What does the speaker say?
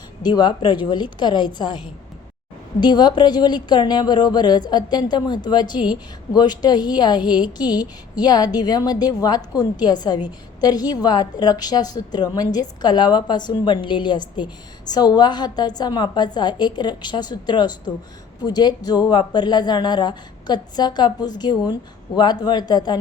दिवा प्रज्वलित करायचा आहे. दिवा प्रज्वलित करण्याबरोबरच अत्यंत महत्त्वाची गोष्ट ही आहे की या दिव्यामध्ये वात कोणती असावी, तर ही वात रक्षासूत्र म्हणजेच कलावापासून बनलेली असते. 1.25 हाताचा मापाचा एक रक्षासूत्र असतो. पूजेत जो वापरला जाणारा कच्चा कापूस घेऊन वात वळतात आणि.